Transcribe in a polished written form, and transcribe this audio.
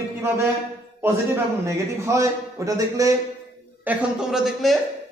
কিভাবে পজিটিভ এবং নেগেটিভ হয় ওটা দেখলে। এখন তোমরা দেখলে।